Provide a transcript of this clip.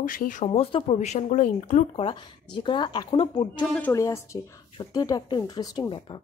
সেই সমস্ত প্রভিশনগুলো ইনক্লুড করা যেটা এখনও পর্যন্ত চলে আসছে, সত্যি এটা একটা ইন্টারেস্টিং ব্যাপার।